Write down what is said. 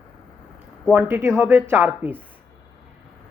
Quantity হবে 4 piece.